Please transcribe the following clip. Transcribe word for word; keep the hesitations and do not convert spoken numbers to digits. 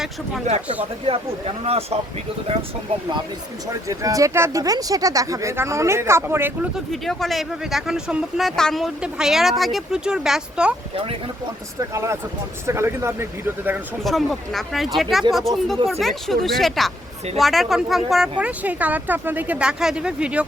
একশো পঞ্চাশ। কিন্তু একটা কথা কি আপু, কেননা সব ভিডিও তো দেখানো সম্ভব না, আপনি স্ক্রিনশটে যেটা যেটা দিবেন সেটা দেখাবে, কারণ অনেক দিবেন, আমরা ওটাই দেখাবো। কাপড়, এগুলো তো ভিডিও কলে এভাবে দেখানো সম্ভব নয়। তার মধ্যে ভাইয়ারা থাকে প্রচুর ব্যস্ত। কেননা এখানে পঞ্চাশটা কালার আছে, পঞ্চাশটা কালার কিন্তু আপনি ভিডিওতে দেখানো সম্ভব না। সম্ভব না। আপনারা যেটা পছন্দ যেটা পছন্দ select করবেন শুধু করবেন, সেটা অর্ডার select করার পরে, কনফার্ম করার পরে সেই কালারটা আপনাদেরকে দেখায় দেবে ভিডিও।